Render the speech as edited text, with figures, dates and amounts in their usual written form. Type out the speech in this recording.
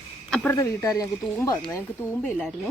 അപ്പുറത്തെ വീട്ടുകാർ ഞങ്ങൾക്ക് തൂമ്പ തന്നു. ഞങ്ങൾക്ക് തൂമ്പയില്ലായിരുന്നു.